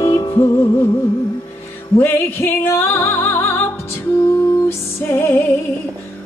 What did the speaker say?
People waking up to say.